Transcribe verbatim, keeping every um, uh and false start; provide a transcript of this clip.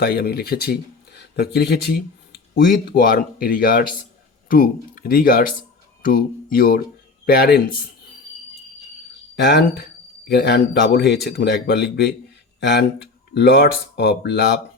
তাই আমি লিখেছি। তো কী লিখেছি? With warm regards to regards to your parents and, এখানে অ্যান্ড ডাবল হয়েছে, তোমরা একবার লিখবে, and lots of love.